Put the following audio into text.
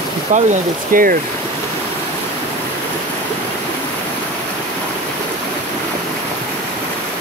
He's probably gonna get scared.